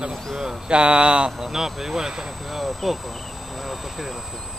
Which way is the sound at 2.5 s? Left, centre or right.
Centre.